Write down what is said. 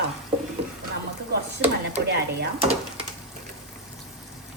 നമുക്ക് കുറച്ച് മഞ്ഞൾപ്പൊടി ആഡ് ചെയ്യാം.